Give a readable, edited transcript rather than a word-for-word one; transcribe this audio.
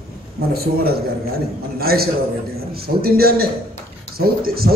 మన సోమరాజు గారు కానీ, మన నాగేశ్వరరావు రెడ్డి కానీ సౌత్ ఇండియానే సౌత్.